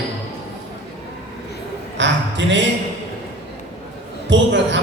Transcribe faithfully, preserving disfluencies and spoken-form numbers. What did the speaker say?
อ่ะทีนี้ ผู้กระทำ